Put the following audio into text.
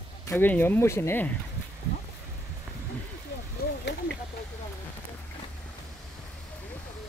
여기는 연못이네.